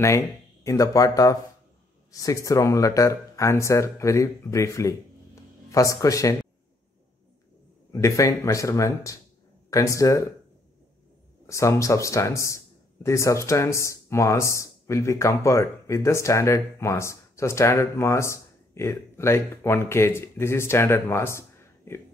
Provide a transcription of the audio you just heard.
9 in the part of sixth Roman letter, answer very briefly. First question, define measurement. Consider some substance. The substance mass will be compared with the standard mass. So standard mass is like 1 kg. This is standard mass.